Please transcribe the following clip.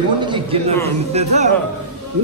Win i d-yeggin tlata.